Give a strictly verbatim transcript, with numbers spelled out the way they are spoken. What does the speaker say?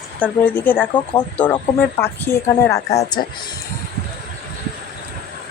তারপর এদিকে দেখো কত রকমের পাখি এখানে রাখা আছে।